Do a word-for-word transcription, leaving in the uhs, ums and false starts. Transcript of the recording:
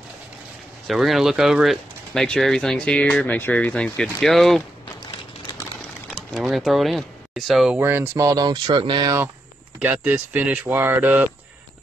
So we're gonna look over it, make sure everything's here, make sure everything's good to go, and we're gonna throw it in. So we're in Small Dong's truck now. Got this finished wired up.